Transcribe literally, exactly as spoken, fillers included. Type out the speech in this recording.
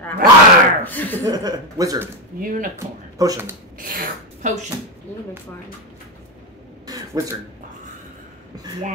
Wizard. Unicorn. Potion. Potion. Unicorn. Wizard.